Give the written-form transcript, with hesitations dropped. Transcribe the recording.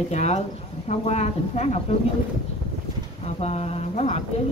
Chợ thông qua tịnh xá Ngọc Châu Như và phối hợp với.